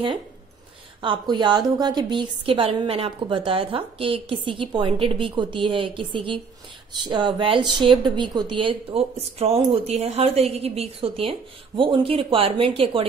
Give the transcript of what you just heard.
हैं। आपको याद होगा कि बीक्स के बारे में मैंने आपको बताया था कि किसी की पॉइंटेड बीक होती है, किसी की well shaped beak होती है, तो स्ट्रांग होती है। हर तरीके की बीक्स होती हैं, वो उनकी रिक्वायरमेंट के अकॉर्डिंग।